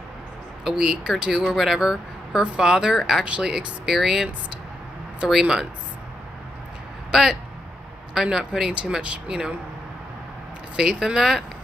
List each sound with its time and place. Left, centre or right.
0.7 s speech: centre
5.3 s speech: centre
7.1 s speech: centre
10.8 s speech: centre